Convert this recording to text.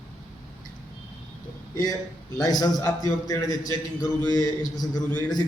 તો એ લાયસન્સ આપતી વખતે એણે જે ચેકિંગ કરવું જોઈએ, ઇન્સ્પેક્શન કરવું જોઈએ, એ નથી.